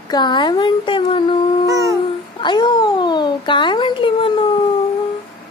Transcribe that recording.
काय म्हणते मनू? अयो, काय म्हटली मनू?